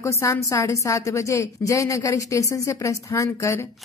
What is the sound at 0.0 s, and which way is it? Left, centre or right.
A woman's voice, left.